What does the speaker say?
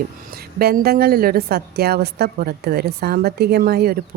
ബന്ധങ്ങളിലൊരു സത്യാവസ്ഥ പുറത്തു വരും. സാമ്പത്തികമായി ഒരു